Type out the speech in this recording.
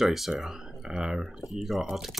있어요. 아, 이거 어떻게